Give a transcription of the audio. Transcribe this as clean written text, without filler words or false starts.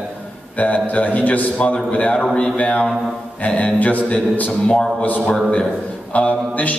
that he just smothered without a rebound and just did some marvelous work there. This